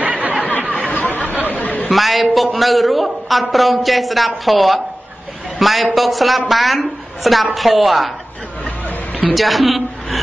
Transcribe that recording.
ម៉ែពុកនៅរស់អត់ព្រមចេះស្ដាប់ធម៌ ម៉ែពុកស្លាប់បានស្ដាប់ធម៌អញ្ចឹង។